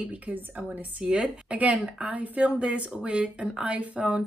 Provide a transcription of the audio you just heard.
Because I want to see it. Again, I filmed this with an iPhone.